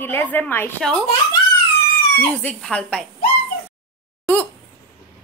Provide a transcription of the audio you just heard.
যে মাইশাও মিউজিক ভাল পায়।